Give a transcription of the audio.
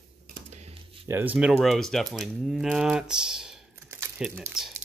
Yeah, this middle row is definitely not hitting it.